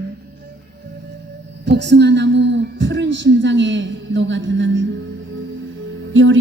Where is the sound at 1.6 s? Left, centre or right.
Right.